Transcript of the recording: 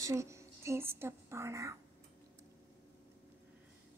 Taste the burnout.